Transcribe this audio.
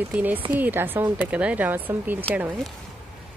తినేసి రసం ఉంటుంది కదా, రసం పీల్చేయడమే.